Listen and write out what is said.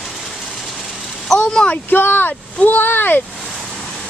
Oh my God, blood!